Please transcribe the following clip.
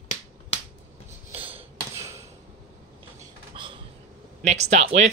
Next up with.